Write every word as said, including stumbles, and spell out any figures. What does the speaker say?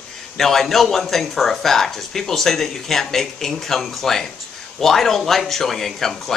Now, I know one thing for a fact is people say that you can't make income claims. Well, I don't like showing income claims.